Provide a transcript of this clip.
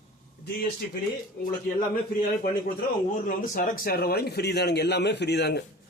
GST free. உங்களுக்கு எல்லாமே ஃப்ரீயாகவே பண்ணி கொடுத்துருவோம். உங்கள் ஊரில் வந்து சரக்கு சேர்ற வரைக்கும் ஃப்ரீ தானுங்க. எல்லாமே ஃப்ரீ தாங்க.